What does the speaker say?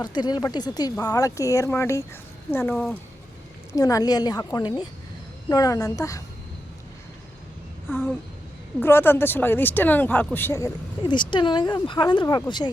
ಬರ್ತಿರ್ಲಿಲ್ಲ. ಬಟ್ ಈ ಸತಿ ಭಾಳ ಕೇರ್ ಮಾಡಿ ನಾನು ಇವನ್ನ ಅಲ್ಲಿ ಅಲ್ಲಿ ಹಾಕ್ಕೊಂಡೀನಿ, ನೋಡೋಣ ಅಂತ. ಗ್ರೋತ್ ಅಂತ ಚಲೋ ಆಗಿದೆ. ಇಷ್ಟೇ ನನಗೆ ಭಾಳ ಖುಷಿಯಾಗಿದೆ. ಇದಿಷ್ಟೇ ನನಗೆ ಭಾಳ ಅಂದ್ರೆ ಭಾಳ ಖುಷಿಯಾಗಿದೆ.